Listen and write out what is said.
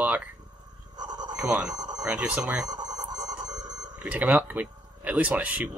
Come on, around here somewhere. Can we take him out? Can we at least want to shoot